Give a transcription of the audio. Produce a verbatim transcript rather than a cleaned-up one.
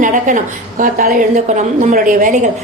நடக்கணும். காத்தால எழுந்துக்கணும், நம்மளுடைய வேலைகள்.